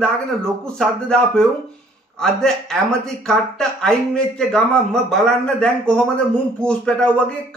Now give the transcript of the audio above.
දාගෙන ලොකු සද්ද දාපු උන් අද ඇමති කට්ට අයින් වෙච්ච ගමන්ම බලන්න දැන් කොහොමද මුන් පූස් පැටව් වගේ.